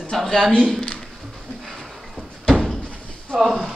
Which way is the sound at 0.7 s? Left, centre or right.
Centre.